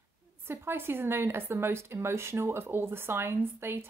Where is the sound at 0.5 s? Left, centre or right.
Right.